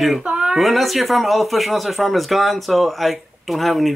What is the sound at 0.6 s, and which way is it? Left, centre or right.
Speech, centre.